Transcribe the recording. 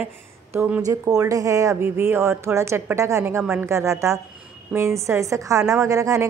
तो मुझे कोल्ड है अभी भी और थोड़ा चटपटा खाने का मन कर रहा था, मीन्स ऐसा खाना वगैरह खाने।